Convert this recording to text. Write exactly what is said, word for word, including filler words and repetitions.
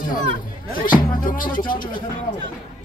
Çok çok çok.